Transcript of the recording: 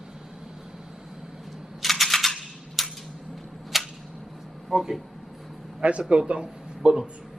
Ok. Hai să căutăm bănuțul.